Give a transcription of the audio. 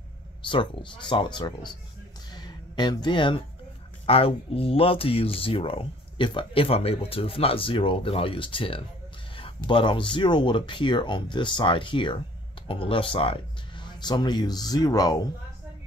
Circles, solid circles. And then I love to use 0 if I'm able to. If not 0, then I'll use 10. But 0 would appear on this side here, on the left side. So I'm going to use 0.